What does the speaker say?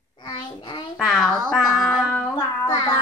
奶奶。宝宝。宝宝。